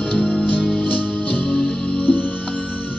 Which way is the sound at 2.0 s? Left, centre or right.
Left.